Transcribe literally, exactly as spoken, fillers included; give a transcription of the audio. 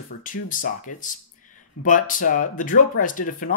For tube sockets. But uh, the drill press did a phenomenal